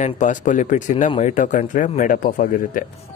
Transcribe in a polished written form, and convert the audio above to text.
And phospholipids ಇಂದ mitochondria made up of ಆಗಿರುತ್ತೆ.